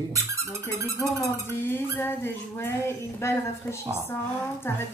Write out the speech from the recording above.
Donc il y a des gourmandises, des jouets, une balle rafraîchissante, arrête.